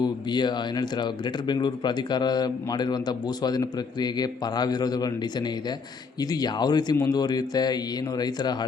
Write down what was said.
ಏನು ಹೇಳ್ತಾರೆ, ಗ್ರೇಟರ್ ಬೆಂಗಳೂರು ಪ್ರಾಧಿಕಾರ ಮಾಡಿರುವಂಥ ಭೂಸ್ವಾಧೀನ ಪ್ರಕ್ರಿಯೆಗೆ ಪರ ವಿರೋಧಗಳು ನಡೀತಾನೇ ಇದೆ. ಇದು ಯಾವ ರೀತಿ ಮುಂದುವರಿಯುತ್ತೆ, ಏನು ರೈತರ.